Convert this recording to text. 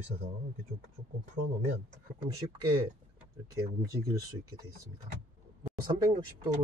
있어서 이렇게 조금 풀어놓으면 조금 쉽게 이렇게 움직일 수 있게 되어 있습니다. 360도로.